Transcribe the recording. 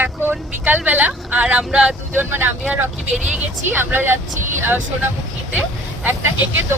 এখন বিকালবেলা, আর আমরা দুজন মানে আমি আর রকি বেরিয়ে গেছি। আমরা যাচ্ছি সোনামুখীতে একটা কেকের।